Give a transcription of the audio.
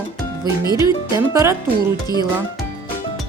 Вимірюють температуру тіла.